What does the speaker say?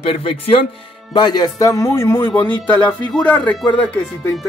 Perfección. Vaya, está muy muy bonita la figura. Recuerda que si te interesa